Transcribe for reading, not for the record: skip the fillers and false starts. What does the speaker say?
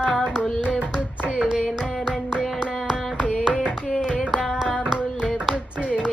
मुल्ल पुच्छ वे नरंजना, ठेके दा मुल्ल पुच्छ वे।